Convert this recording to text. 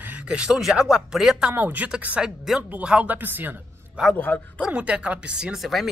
Questão de água preta maldita que sai dentro do ralo da piscina. Lá do ralo. Todo mundo tem aquela piscina, você vai